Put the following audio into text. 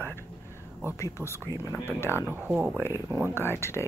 Or people screaming up and down the hallway. One guy today.